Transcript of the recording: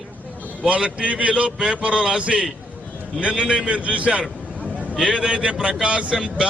వాళ్ళ టీవీలో పేపర్ రాసి నిన్ననే మీరు చూశారు. ఏదైతే ప్రకాశం.